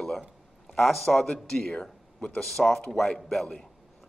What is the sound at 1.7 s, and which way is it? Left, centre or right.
Speech, left.